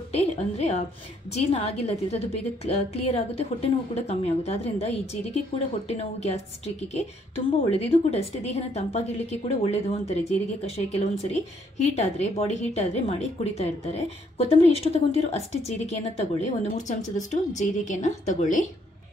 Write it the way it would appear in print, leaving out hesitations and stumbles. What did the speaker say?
ಹೊಟ್ಟೆ ಅಂದರೆ ಜೀರ್ಣ ಆಗಿಲ್ಲದಿದ್ದರೆ ಅದು ಬೇಗ ಕ್ಲಿಯರ್ ಆಗುತ್ತೆ, ಹೊಟ್ಟೆ ನೋವು ಕೂಡ ಕಮ್ಮಿ ಆಗುತ್ತೆ. ಆದ್ದರಿಂದ ಈ ಜೀರಿಗೆ ಕೂಡ ಹೊಟ್ಟೆ ನೋವು, ಗ್ಯಾಸ್ಟ್ರಿಕ್ಕಿಗೆ ತುಂಬ ಒಳ್ಳೆಯದು. ಇದು ಕೂಡ ಅಷ್ಟೇ ದೇಹನ ತಂಪಾಗಿಡಲಿಕ್ಕೆ ಕೂಡ ಒಳ್ಳೆಯದು ಅಂತಾರೆ. ಜೀರಿಗೆ ಕಷಾಯ ಕೆಲವೊಂದು ಸರಿ ಹೀಟ್ ಆದರೆ, ಬಾಡಿ ಹೀಟ್ ಆದರೆ ಮಾಡಿ ಕುಡಿತಾ ಇರ್ತಾರೆ. ಕೊತ್ತಂಬರಿ ಎಷ್ಟು ತಗೊಂತೀರೋ ಅಷ್ಟೇ ಜೀರಿಗೆಯನ್ನು ತಗೊಳ್ಳಿ. ಒಂದು 3 ಚಮಚದಷ್ಟು ಜೀರಿಗೆಯನ್ನು ತಗೊಳ್ಳಿ.